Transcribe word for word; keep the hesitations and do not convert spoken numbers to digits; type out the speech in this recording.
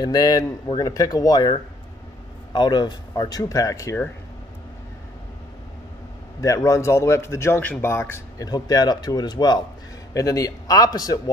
And then we're gonna pick a wire out of our two pack here that runs all the way up to the junction box and hook that up to it as well. And then the opposite